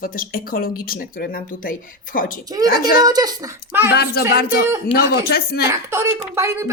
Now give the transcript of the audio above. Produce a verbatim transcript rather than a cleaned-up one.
Też ekologiczne, które nam tutaj wchodzi. Czyli takie nowoczesne. Mają sprzęty, Bardzo, bardzo nowoczesne. Traktory, kombajny.